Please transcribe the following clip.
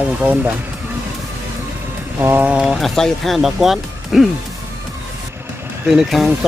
បងប្អូនបាទអាសយដ្ឋានរបស់គាត់គឺនៅខាងស្រុក។